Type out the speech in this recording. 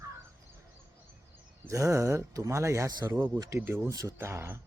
जर तुम्हाला ह्या सर्व गोष्टी देऊनसुद्धा.